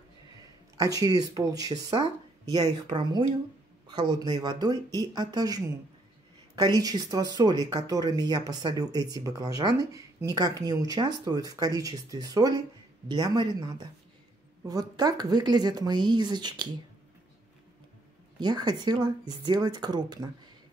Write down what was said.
А через полчаса я их промою холодной водой и отожму. Количество соли, которыми я посолю эти баклажаны, никак не участвует в количестве соли для маринада. Вот так выглядят мои язычки. Я хотела сделать крупно.